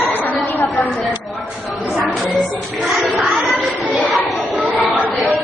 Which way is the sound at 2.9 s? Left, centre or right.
Centre.